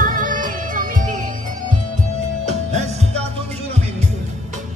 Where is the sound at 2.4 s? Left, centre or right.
Centre.